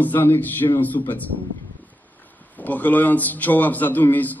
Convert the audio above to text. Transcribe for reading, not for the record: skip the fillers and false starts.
Związanych z ziemią słupecką. Pochylając czoła w zadumie i